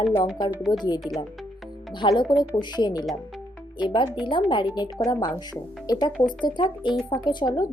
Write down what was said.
লঙ্কার গুঁড়ো দিয়ে দিলাম। ভালো করে কষিয়ে নিলাম। এবার দিলাম ম্যারিনেট করা মাংস। এটা কষতে থাক, এই ফাঁকে চলো।